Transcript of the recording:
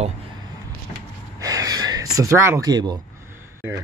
It's the throttle cable. There.